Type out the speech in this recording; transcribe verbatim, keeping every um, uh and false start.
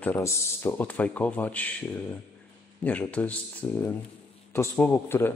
Teraz to odfajkować. Nie, że to jest to słowo, które